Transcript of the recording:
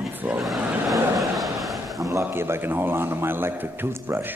For all I know. I'm lucky if I can hold on to my electric toothbrush.